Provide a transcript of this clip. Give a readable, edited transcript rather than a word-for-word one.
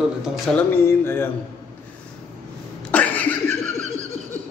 Itong salamin, ayan.